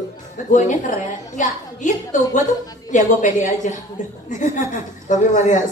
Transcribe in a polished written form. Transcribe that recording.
Guanya keren, nggak gitu. Gue tuh ya gue pede aja. Udah. Tapi Mania.